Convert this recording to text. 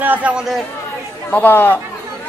আছে আমাদের বাবা।